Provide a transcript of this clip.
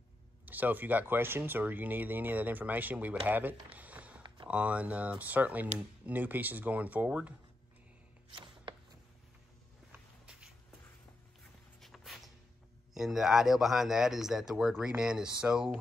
So if you got questions or you need any of that information, we would have it on certainly new pieces going forward. And the idea behind that is that the word reman is so